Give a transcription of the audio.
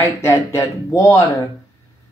That water.